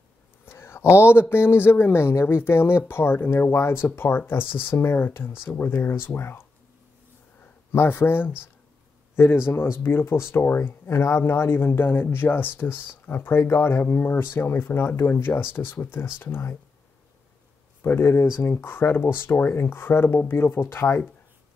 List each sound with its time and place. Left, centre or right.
0.5 s a sound: left
1.3 s speech: left
7.7 s a man's voice: left
13.4 s speech: left
17.8 s speech: left